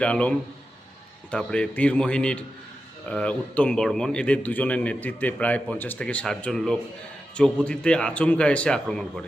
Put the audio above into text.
আলম, তারপরে তীরমোহিনীর উত্তম বর্মন, এদের দুজনের নেতৃত্বে প্রায় 50 থেকে 60 জন লোক চৌপতিতে আচমকা এসে আক্রমণ করে।